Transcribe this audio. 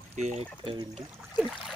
ఏ.